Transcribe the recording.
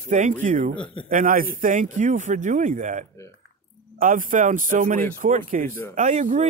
Thank you, and I thank you for doing that. Yeah. I've found so many court cases. I agree.